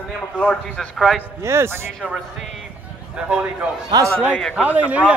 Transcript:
The name of the Lord Jesus Christ. Yes. And you shall receive the Holy Ghost. That's right. Hallelujah. Hallelujah.